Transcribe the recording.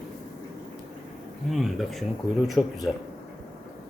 Bak şunun kuyruğu çok güzel.